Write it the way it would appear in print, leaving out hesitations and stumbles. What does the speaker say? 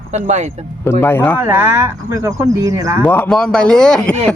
เพิ่นใบจ้ะ เพิ่นใบเนาะ บ่ละเป็นกับคนดีนี่ล่ะ บ่ใบเลข